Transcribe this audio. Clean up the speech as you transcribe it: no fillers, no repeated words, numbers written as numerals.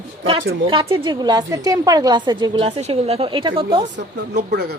কাচের মগ। কাচের যেগুলো আছে, টেম্পার গ্লাসের যেগুলো আছে সেগুলো দেখো। এটা কত? এগুলো আছে আপনার 90 টাকা।